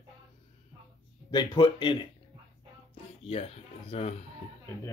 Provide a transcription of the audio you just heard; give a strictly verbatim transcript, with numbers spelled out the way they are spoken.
They put in it. Yeah. So.